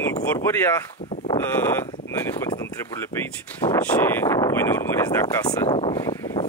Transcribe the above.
Mult cu vorbăria, noi ne continuăm treburile pe aici și voi ne urmăriți de acasă.